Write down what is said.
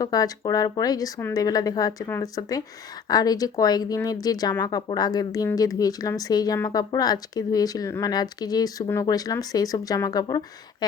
কাজ করার পরে এই যে সন্ধেবেলা দেখা যাচ্ছে তোমাদের সাথে। আর এই যে কয়েকদিনের যে জামা কাপড় আগের দিন যে ধুয়েছিলাম সেই জামা কাপড় আজকে ধুয়েছিলাম, মানে আজকে যে শুকনো করেছিলাম সেই সব জামা কাপড়।